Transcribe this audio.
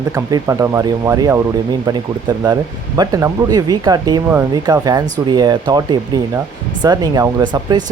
வந்து கம்ப்ளீட் பண்ணுற மாதிரி அவருடைய மீன் பண்ணி கொடுத்துருந்தாரு. பட் நம்மளுடைய வீக்கா டீம், வீக்கா ஃபேன்ஸுடைய தாட் எப்படின்னா, சார் நீங்கள் அவங்கள சர்ப்ரைஸ்.